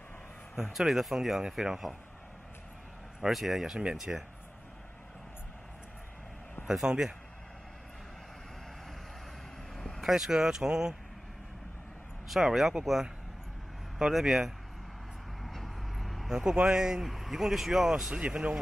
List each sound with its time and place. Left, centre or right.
0.7 s speech: centre
3.2 s speech: centre
6.7 s speech: centre
9.8 s vehicle: centre
10.0 s speech: centre
12.3 s speech: centre
15.4 s vehicle: centre
16.3 s speech: centre